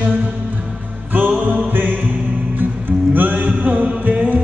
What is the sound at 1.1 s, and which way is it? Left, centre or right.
Music, right.